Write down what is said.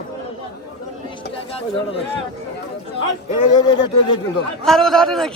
আর ও দাঁড়ে নাকি?